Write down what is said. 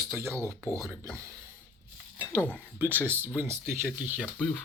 Стояло в погребі. Ну, більшість вин з тих, яких я пив,